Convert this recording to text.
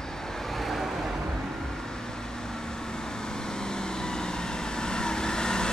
(no speech)